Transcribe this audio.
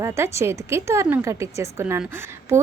తర్వాత చేతికి తోరణం కట్టించేసుకున్నాను.